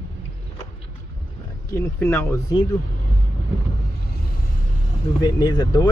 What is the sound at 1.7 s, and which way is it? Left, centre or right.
Speech, centre.